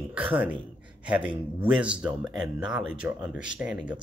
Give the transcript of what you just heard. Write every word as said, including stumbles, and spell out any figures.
Cunning, having wisdom and knowledge or understanding of